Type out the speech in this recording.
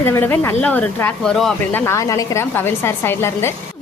இதை விடவே நல்ல ஒரு ட்ராக் வரும் அப்படின்னு தான் நான் நினைக்கிறேன் பிரவீன் சார் சைட்ல இருந்து.